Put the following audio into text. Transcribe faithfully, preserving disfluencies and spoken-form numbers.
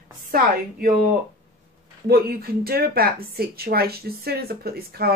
So your what you can do about the situation, as soon as I put this card